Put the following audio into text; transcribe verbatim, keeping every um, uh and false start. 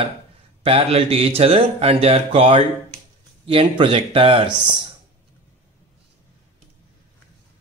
Parallel to each other and they are called end projectors.